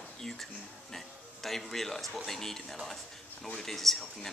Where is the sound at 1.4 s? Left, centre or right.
Centre.